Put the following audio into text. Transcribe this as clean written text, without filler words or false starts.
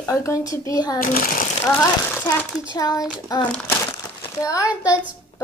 Are going to be having a hot tacky challenge. There aren't that.